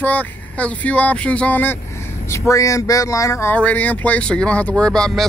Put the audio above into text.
Truck has a few options on it. Spray-in bed liner already in place, so you don't have to worry about messing.